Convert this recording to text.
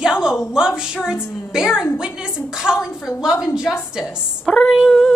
Yellow love shirts, bearing witness and calling for love and justice.